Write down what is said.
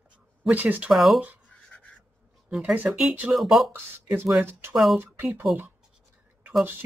which is 12. Okay, so each little box is worth 12 people, 12 students.